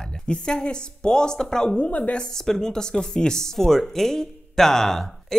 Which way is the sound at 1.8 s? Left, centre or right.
Left.